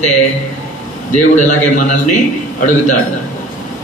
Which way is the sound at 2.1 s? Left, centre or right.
Left.